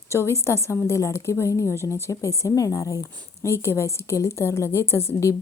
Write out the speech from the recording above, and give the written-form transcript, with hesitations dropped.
24 तासामध्ये लाडकी बहीण योजनेचे पैसे मिळणार आहेत. eKYC केली तर लगेचच.